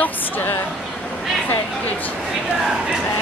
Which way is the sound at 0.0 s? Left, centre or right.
Left.